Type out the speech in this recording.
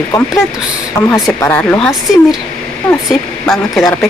Completos. Vamos a separarlos así, miren. Así van a quedar pequeños.